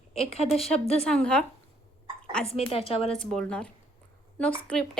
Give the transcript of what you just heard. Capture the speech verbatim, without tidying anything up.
एखादा शब्द सांगा, आज मी त्याच्यावरच बोलणार. No script.